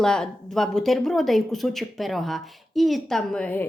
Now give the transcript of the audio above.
Два бутерброда і кусочок пирога. І там.